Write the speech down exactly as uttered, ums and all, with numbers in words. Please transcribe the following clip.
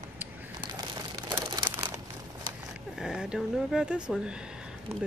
I don't know about this one. But